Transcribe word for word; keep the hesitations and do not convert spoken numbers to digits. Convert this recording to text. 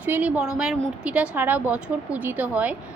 Actually বড় মায়ের মূর্তিটা সারা বছর পূজিত হয়।